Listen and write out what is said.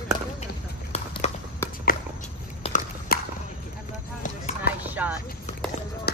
Nice shot.